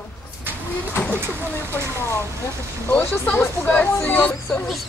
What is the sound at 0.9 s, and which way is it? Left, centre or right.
Speech, left.